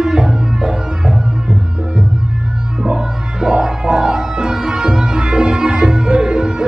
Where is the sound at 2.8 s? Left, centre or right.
Right.